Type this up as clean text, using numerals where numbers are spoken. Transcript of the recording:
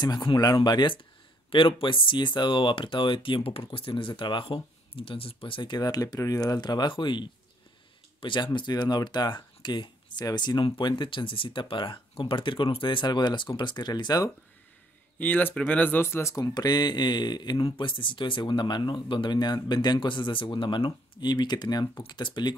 Se me acumularon varias, pero pues sí he estado apretado de tiempo por cuestiones de trabajo. Entonces pues hay que darle prioridad al trabajo y pues ya me estoy dando ahorita que se avecina un puente, chancecita para compartir con ustedes algo de las compras que he realizado. Y las primeras dos las compré en un puestecito de segunda mano, donde vendían cosas de segunda mano y vi que tenían poquitas películas.